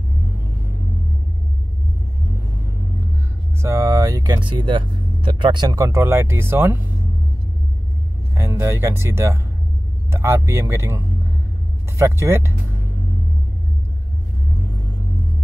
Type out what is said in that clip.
So you can see the traction control light is on, and you can see the RPM getting fluctuate.